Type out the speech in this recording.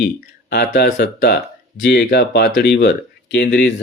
आता सत्ता जी एका पातळीवर केंद्रित.